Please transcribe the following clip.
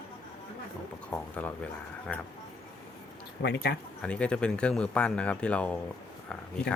ต้องประคองตลอดเวลานะครับ ไหวไหมจ๊ะ อันนี้ก็จะเป็นเครื่องมือปั้นนะครับที่เรามี